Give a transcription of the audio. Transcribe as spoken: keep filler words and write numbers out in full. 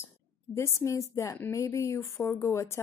This means that maybe you forego a